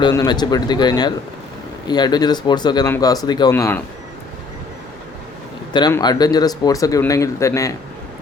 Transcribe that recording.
ഒന്ന് മെച്ചപ്പെടുത്തി കഴിഞ്ഞാൽ ഈ അഡ്വഞ്ചറസ് സ്പോർട്സൊക്കെ നമുക്ക് ആസ്വദിക്കാവുന്നതാണ്. ഇത്തരം അഡ്വഞ്ചറസ് സ്പോർട്സൊക്കെ ഉണ്ടെങ്കിൽ തന്നെ.